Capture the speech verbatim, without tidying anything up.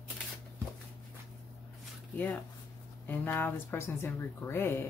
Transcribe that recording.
Yeah. And now this person's in regret.